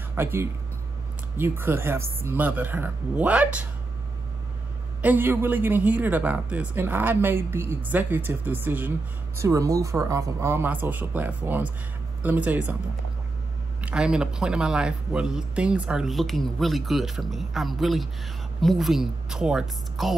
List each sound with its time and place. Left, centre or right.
0.1 s a man's voice: centre
5.0 s a man's voice: centre
13.7 s speech: centre